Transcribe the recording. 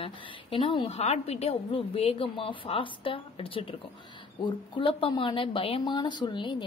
ஏன்னா அவங்க ஹார்ட் பீட்டே அவ்வளோ வேகமாக ஃபாஸ்ட்டாக அடிச்சிட்டு இருக்கும். ஒரு குழப்பமான பயமான சூழ்நிலை இந்த.